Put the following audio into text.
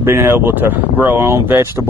Being able to grow our own vegetables.